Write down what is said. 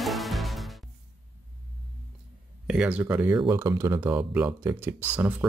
Hey guys, Ricardo here. Welcome to another Blog Tech Tips. And of course,